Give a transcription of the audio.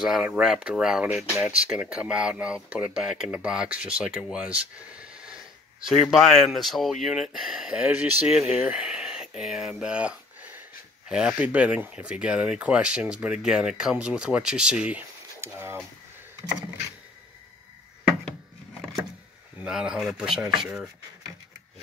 On it wrapped around it, and that's going to come out, and I'll put it back in the box just like it was. So you're buying this whole unit as you see it here, and happy bidding if you got any questions. But again, it comes with what you see. Not 100% sure.